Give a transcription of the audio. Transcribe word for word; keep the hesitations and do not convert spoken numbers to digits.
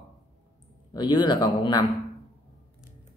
Ở dưới là còn con năm.